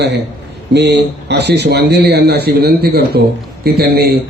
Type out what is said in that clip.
आहे. मी आशिष वांदिले यांना अशी विनंती करतो की त्यांनी.